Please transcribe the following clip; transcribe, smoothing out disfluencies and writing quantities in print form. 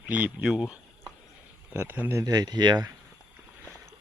รีบๆอยู่ แต่ทันได้ได้เที่ย